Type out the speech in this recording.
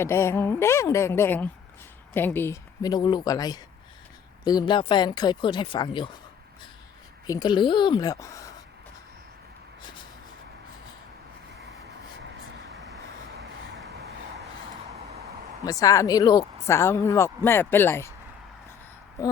แดงแดงแดงแดง แดงดี ไม่รู้ลูกอะไร ลืมแล้วแฟนเคยพูดให้ฟังอยู่ พิงก็ลืมแล้ว เมื่อเช้านี้ลูกสาวมันบอกแม่เป็นไร